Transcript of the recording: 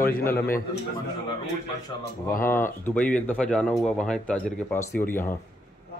Original हमें वहाँ Dubai एक दफ़ा जाना हुआ, वहाँ एक ताजर के पास थी और यहाँ।